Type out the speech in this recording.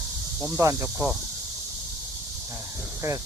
몸도 안 좋고, 그래서.